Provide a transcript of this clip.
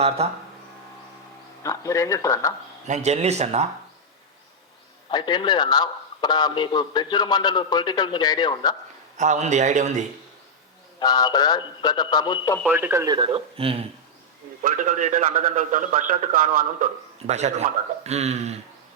వార్త? మీరు ఏం చేస్తారన్న? నేను జర్నలిస్ట్ అన్నా. అయితే ఏం లేదన్న, అక్కడ మీకు బెజ్జూరు మండలి పొలిటికల్ మీకు ఐడియా ఉందా? ఉంది, ఐడియా ఉంది. అక్కడ గత ప్రభుత్వం political leader, political leader అండదండలతో బషాత్ ఖాను అని ఉంటాడు. బషాత్. మండలంలో.